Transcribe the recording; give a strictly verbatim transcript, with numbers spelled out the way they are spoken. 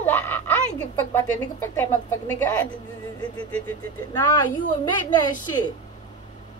I, I ain't give a fuck about that nigga. Fuck that motherfucking nigga. I, nah, you admitting that shit.